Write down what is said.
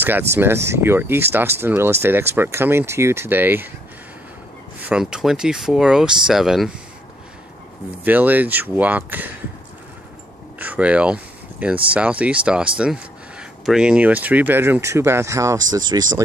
Scott Smith, your East Austin real estate expert, coming to you today from 2407 Village Walk Trail in Southeast Austin, bringing you a 3-bedroom, 2-bath house that's recently